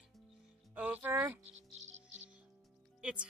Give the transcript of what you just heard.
over. It's